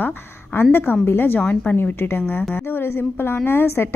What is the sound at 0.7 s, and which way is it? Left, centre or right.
Speech, left.